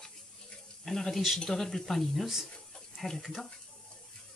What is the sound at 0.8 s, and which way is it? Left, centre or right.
Speech, centre.